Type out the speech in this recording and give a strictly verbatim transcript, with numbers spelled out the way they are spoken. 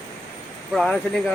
ഇപ്പോൾ ആനശല്യം.